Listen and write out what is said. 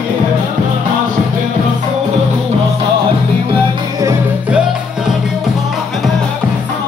عاشق رسول الله. صلي.